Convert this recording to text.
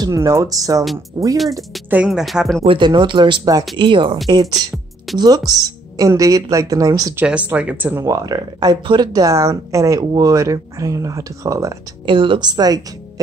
To note some weird thing that happened with the Noodler's Black Eel. It looks indeed like the name suggests, like it's in water. I put it down and it would, I don't even know how to call that. It looks like